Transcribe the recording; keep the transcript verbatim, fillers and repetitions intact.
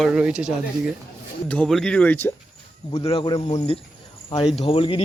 রয়েছে চারদিকে, ধবলগিরি রয়েছে বুদ্ধ ঠাকুরের মন্দির। আর এই ধবলগিরি।